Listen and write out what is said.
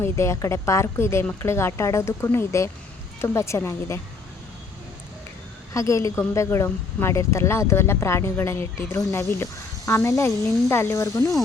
ಇದೆ, ಆ ಕಡೆ ಪಾರ್ಕು ಇದೆ, ಮಕ್ಳಿಗೆ ಆಟ ಆಡೋದಕ್ಕೂ ಇದೆ, ತುಂಬ ಚೆನ್ನಾಗಿದೆ. ಹಾಗೆ ಇಲ್ಲಿ ಗೊಂಬೆಗಳು ಮಾಡಿರ್ತಾರಲ್ಲ, ಅದು ಎಲ್ಲ ಪ್ರಾಣಿಗಳನ್ನು ಇಟ್ಟಿದ್ರು, ನವಿಲು. ಆಮೇಲೆ ಇಲ್ಲಿಂದ ಅಲ್ಲಿವರೆಗೂ.